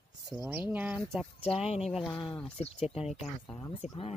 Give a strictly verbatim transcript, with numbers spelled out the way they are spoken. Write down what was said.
สวยงามจับใจในเวลา สิบเจ็ดนาฬิกาสามสิบห้า